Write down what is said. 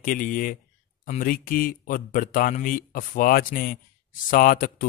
के लिए अमरीकी और बरतानवी अफवाज ने 7 अक्टूबर।